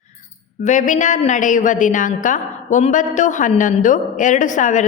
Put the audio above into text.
Webinar ನಡೆಯುವ ದಿನಾಂಕ 9-11-2000.